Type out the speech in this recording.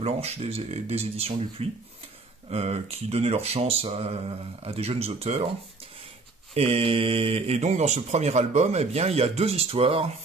Blanche des éditions Dupuis, qui donnaient leur chance à des jeunes auteurs. Et donc dans ce premier album, eh bien, il y a deux histoires.